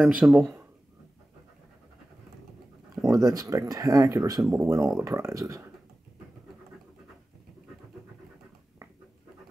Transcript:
Symbol or that spectacular symbol to win all the prizes.